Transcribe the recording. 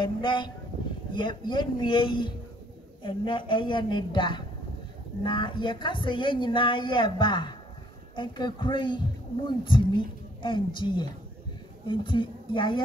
Ɛnnɛ yɛn nua yi, ɛnnɛ ɛyɛ ne da. Na yɛka sɛ yɛn nyinaa yɛreba a, nka kuro yi muntumi ngye yɛn. Nti yɛayɛ.